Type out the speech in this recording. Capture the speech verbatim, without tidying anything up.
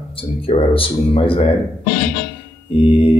Sendo que eu era o segundo mais velho. E